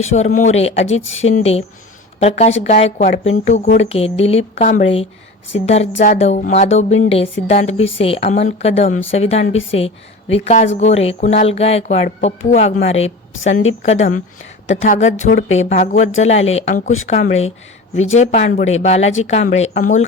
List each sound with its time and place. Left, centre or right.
0.3 s a woman's voice: left
1.0 s speech: left
1.3 s a woman's voice: left